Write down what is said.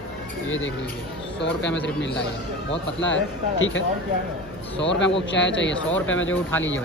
ये देख लीजिए 100 रुपये में सिर्फ मिल रहा है, बहुत पतला है, ठीक है। 100 रुपये में आपको चाय चाहिए, 100 रुपये में जो उठा लीजिए।